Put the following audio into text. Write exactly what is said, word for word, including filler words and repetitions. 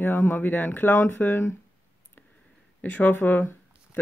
Ja, mal wieder ein Clown-Film. Ich hoffe,